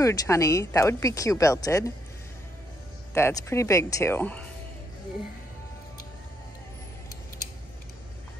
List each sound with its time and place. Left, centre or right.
0.0 s speech: centre
3.2 s speech: centre